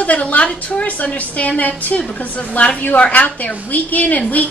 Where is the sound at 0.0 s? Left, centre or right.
Left.